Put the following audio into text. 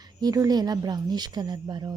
ಈರುಳ್ಳಿ ಎಲ್ಲ brownish colour ಬರೋ.